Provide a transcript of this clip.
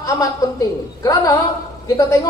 Amat penting kerana kita tengok.